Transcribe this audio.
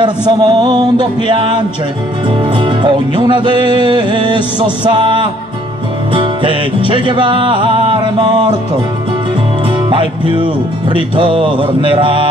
Terzo mondo piange, ognuno adesso sa che Che Guevara è morto, mai più ritornerà.